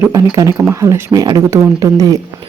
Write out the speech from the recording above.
అని కనక మహాలక్ష్మి అడుగుతూ ఉంటుంది.